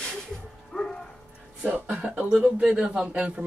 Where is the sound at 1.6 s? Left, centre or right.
Right.